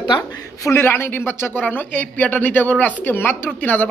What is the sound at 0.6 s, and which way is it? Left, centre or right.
Speech, left.